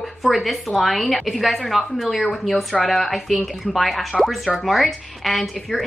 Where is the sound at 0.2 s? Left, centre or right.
Centre.